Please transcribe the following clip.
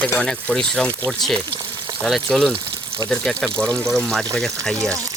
থেকে অনেক পরিশ্রম করছে, তাহলে চলুন ওদেরকে একটা গরম গরম মাছ ভাজা খাইয়ে আসি।